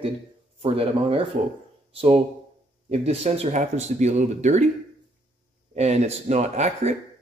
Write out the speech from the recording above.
For that amount of airflow. So if this sensor happens to be a little bit dirty and it's not accurate,